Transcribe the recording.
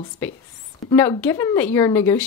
space. Now, given that you're negotiating